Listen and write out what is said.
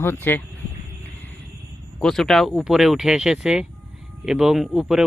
হচ্ছে কচুটা উপরে উঠে এসেছে এবং উপরে।